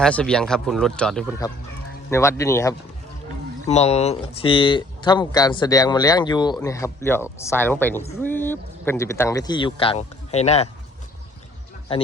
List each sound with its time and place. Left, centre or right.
0.0 s speech: centre
3.7 s speech: centre